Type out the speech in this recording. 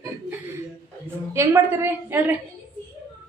ಹೆಂಗ್ ಮಾಡ್ತೀರಿ ಹೇಳ್ರಿ.